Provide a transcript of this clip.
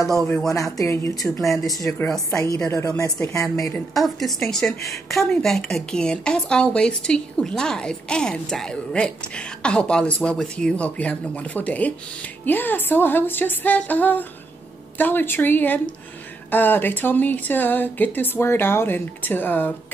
Hello everyone out there in YouTube land. This is your girl Saidah, the domestic handmaiden of distinction, coming back again as always to you live and direct. I hope all is well with you. Hope you're having a wonderful day. Yeah, so I was just at Dollar Tree and they told me to get this word out and to